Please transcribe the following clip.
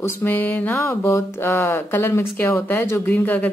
उसमें ना बहुत कलर मिक्स किया होता है, जो ग्रीन कलर का।